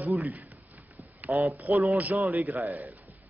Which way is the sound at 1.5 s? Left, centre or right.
Right.